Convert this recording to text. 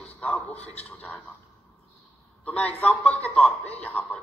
उसका वो फिक्स्ड हो जाएगा। तो मैं एग्जांपल के तौर पे यहाँ पर।